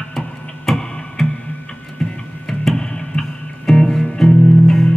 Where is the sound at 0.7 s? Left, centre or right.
Centre.